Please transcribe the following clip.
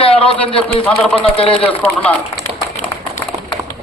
ఆ రోజు అని చెప్పి ఈ సందర్భంగా తెలియజేసుకుంటున్నాను.